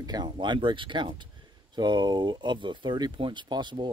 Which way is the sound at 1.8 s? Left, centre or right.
Right.